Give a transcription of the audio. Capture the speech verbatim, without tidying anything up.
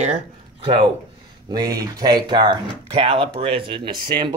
Here. So we take our caliper as an assembly.